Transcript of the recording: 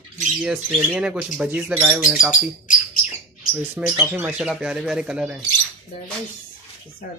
ये ऑस्ट्रेलियन है, कुछ बजीज लगाए हुए हैं काफ़ी, और इसमें काफ़ी माशाल्लाह प्यारे प्यारे कलर हैं।